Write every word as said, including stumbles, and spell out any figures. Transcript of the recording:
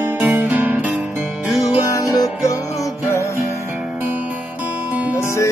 Do I look alright? And I say,